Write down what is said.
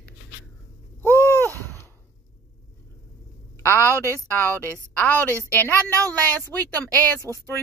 Whew. All this, all this, all this. And I know last week them eggs was 3.